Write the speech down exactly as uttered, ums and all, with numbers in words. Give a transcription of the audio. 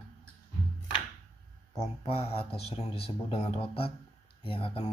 Pompa atau sering disebut dengan rotak yang akan.